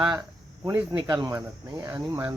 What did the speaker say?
कोणीच निकाल मानत नाही आणि.